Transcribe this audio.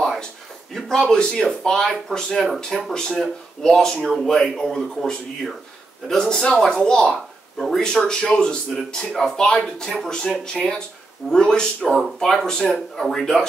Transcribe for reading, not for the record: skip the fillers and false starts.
You probably see a 5% or 10% loss in your weight over the course of a year. That doesn't sound like a lot, but research shows us that a 5 to 10% chance really, or 5% a reduction.